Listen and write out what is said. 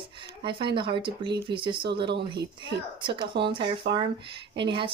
I find it hard to believe he's just so little and he took a whole entire farm and he has.